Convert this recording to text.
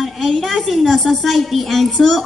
Elders in the society and so.